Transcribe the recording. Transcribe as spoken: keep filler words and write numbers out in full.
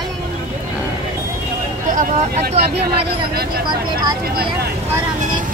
तो अब तो अभी हमारी रगड़े की एक और प्लेट आ चुकी है और हमने।